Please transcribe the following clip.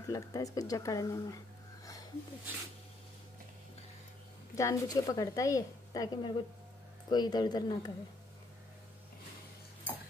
लगता है इसको जकड़ने में, जानबूझ के पकड़ता है ये ताकि मेरे को कोई इधर उधर ना करे।